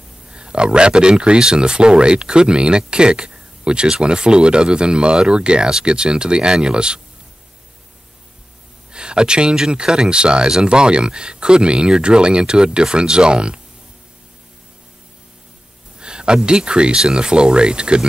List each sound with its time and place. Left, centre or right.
0.3 s speech: right
8.9 s speech: right
16.0 s a sound: right
16.4 s speech: right